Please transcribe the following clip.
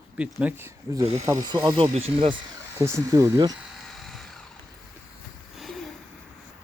Bitmek üzere. Tabi su az olduğu için biraz kesinti oluyor.